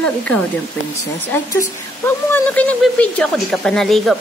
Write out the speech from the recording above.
Ikaw din, princess. Ay, tus, wag mo nga na kinagbibideo ako. Di ka pa naligo.